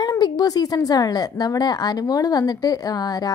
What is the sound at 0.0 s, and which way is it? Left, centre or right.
A woman's voice, left.